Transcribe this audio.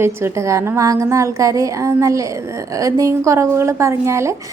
വെച്ചു കേട്ടോ. കാരണം വാങ്ങുന്ന ആൾക്കാർ നല്ല എന്തെങ്കിലും കുറവുകൾ പറഞ്ഞാൽ.